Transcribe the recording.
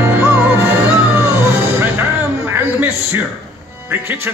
Oh, no! Madame and Monsieur, the kitchen.